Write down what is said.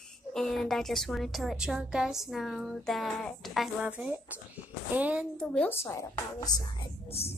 And I just wanted to let y'all guys know that I love it. And the wheels light up on the sides.